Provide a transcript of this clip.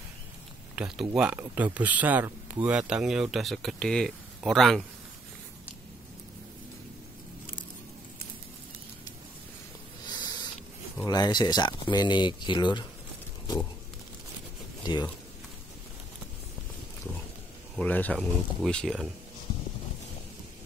Udah tua, udah besar, batangnya udah segede orang. Mulai sik sak mene iki, Lur. Dia. Mulai sak ngono kuwi sian.